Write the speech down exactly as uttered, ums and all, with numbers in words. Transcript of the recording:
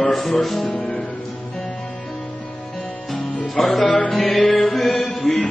Our first to do. The tart our care we.